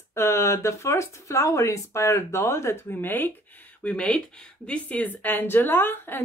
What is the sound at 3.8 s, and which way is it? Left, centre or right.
Speech, centre.